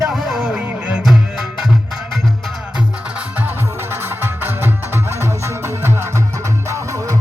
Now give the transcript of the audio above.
होईल ग. आणि तुला आणि मावशी तुला.